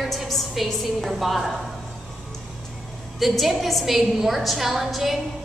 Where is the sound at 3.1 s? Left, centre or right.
Centre.